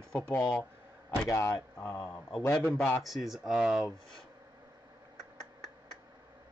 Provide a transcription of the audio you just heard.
Football. I got 11 boxes of.